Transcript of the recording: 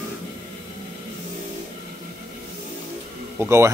We'll go ahead.